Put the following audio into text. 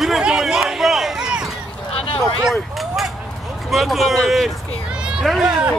You didn't do anything wrong. I know, right? Come on, Corey. Come on, Corey. There he is.